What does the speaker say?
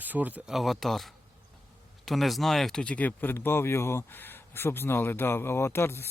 Сорт Аватар. Хто не знає, хто тільки придбав його, щоб знали, да, Аватар.